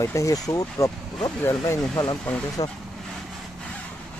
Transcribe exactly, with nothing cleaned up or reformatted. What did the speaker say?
Te hi hrut rawp rawp zel mai ni hma lampang te saw.